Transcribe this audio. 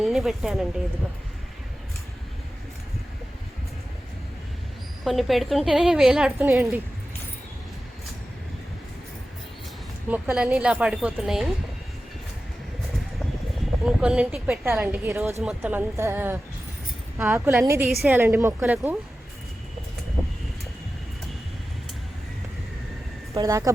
అన్నీ పెట్టానండి. ఇదిగో కొన్ని పెడుతుంటేనే వేలాడుతున్నాయండి మొక్కలన్నీ ఇలా పడిపోతున్నాయి. ఇంకొన్నింటికి పెట్టాలండి. ఈరోజు మొత్తం అంతా ఆకులన్నీ తీసేయాలండి మొక్కలకు. ఇప్పటిదాకా.